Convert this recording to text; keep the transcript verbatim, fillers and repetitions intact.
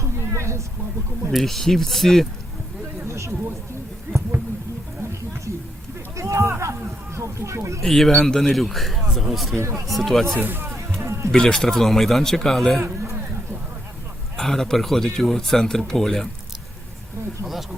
Вільхівці. Євген Данилюк загострив ситуацію біля штрафного майданчика, але гра переходить у центр поля.